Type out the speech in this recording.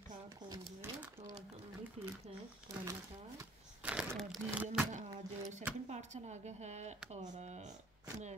ठाक होंगे और हम भी ठीक हैं, शुक्र अल्लाह का। और जी ये मेरा आज सेकंड पार्ट चला गया है और मैं।